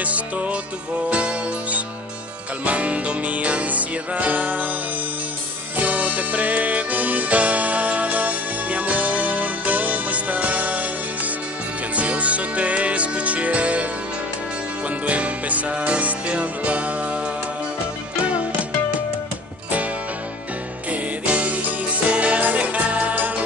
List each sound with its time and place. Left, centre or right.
0.0 s music: right
5.8 s music: right
15.0 s music: right
18.2 s music: right
20.9 s music: right